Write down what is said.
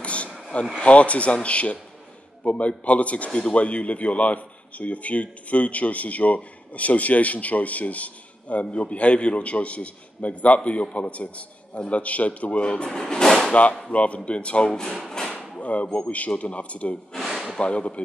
And partisanship, but make politics be the way you live your life. So your food choices, your association choices, your behavioural choices, make that be your politics, and let's shape the world like that rather than being told what we should and have to do by other people.